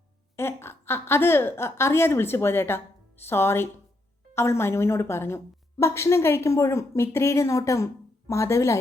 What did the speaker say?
അത് അറിയാതെ വിളിച്ചു പോയതേട്ടാ, സോറി, അവൾ മനുവിനോട് പറഞ്ഞു. ഭക്ഷണം കഴിക്കുമ്പോഴും മിത്രയുടെ നോട്ടം മാധവിലായിരുന്നു.